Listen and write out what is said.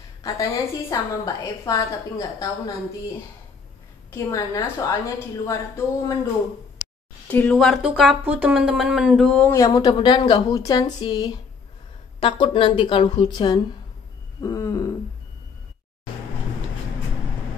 Katanya sih sama Mbak Eva, tapi nggak tahu nanti gimana, soalnya di luar tuh mendung. Di luar tuh kabut teman-teman, mendung. Ya mudah-mudahan nggak hujan sih. Takut nanti kalau hujan.